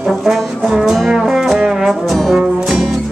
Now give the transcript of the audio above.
(no speech)